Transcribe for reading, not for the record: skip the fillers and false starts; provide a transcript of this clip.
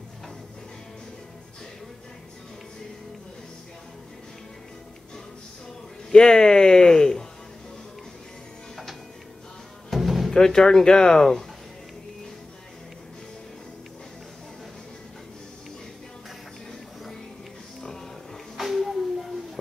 Yay! Go, Jordan, go.